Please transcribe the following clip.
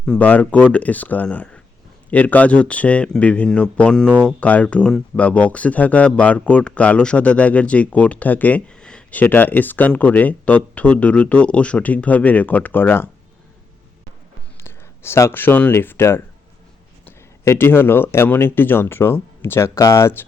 Barcode scanner, এর কাজ হচ্ছে বিভিন্ন পণ্য, কার্টুন বা বক্সে থাকা বারকোড, কালো সাদা দাগের যেই কোড থাকে সেটা স্ক্যান করে তথ্য দ্রুত ও সঠিকভাবে রেকর্ড করা। সাকশন লিফটার, এটি হলো এমন একটি যন্ত্র যা কাঁচ,